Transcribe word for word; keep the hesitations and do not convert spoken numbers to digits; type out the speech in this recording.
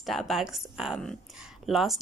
Starbucks um last.